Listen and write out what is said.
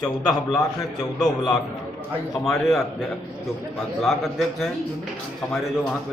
14 block है, 14 block में हमारे जो ब्लॉक अध्यक्ष हैं, हमारे जो वहाँ के।